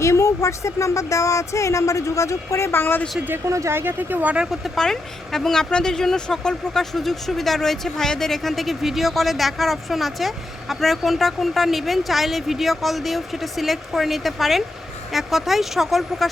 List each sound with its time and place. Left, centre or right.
0.0 s speech: left
2.7 s speech: left
3.4 s speech: right
3.8 s speech: right
4.8 s speech: centre